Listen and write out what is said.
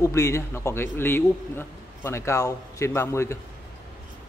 Úp ly nhé, nó còn cái ly úp nữa. Con này cao trên 30 cơ.